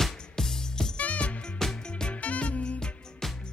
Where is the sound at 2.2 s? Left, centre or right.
Left.